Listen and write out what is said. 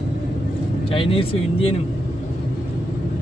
ചൈനീസും ഇന്ത്യനും.